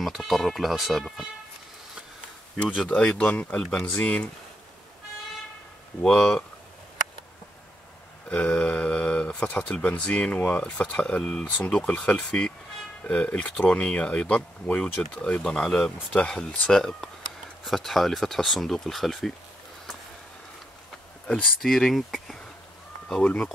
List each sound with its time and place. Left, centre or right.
0.0 s speech: centre
2.9 s speech: left
6.0 s speech: centre
8.3 s speech: centre
16.2 s speech: centre
21.5 s speech: centre
23.2 s speech: left